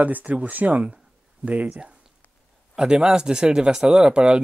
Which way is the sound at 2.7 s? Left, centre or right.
Centre.